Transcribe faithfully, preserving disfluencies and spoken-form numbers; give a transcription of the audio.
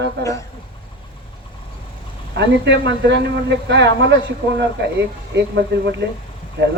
करा. आणि ते मंत्र्यांनी म्हटले, काय आम्हाला शिकवणार का? एक एक मंत्री म्हटले. ह्याला.